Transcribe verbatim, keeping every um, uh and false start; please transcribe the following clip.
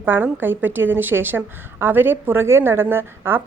പണം കൈപ്പറ്റിയതിനു ശേഷം അവരെ പുറകെ നടന്ന് ആ.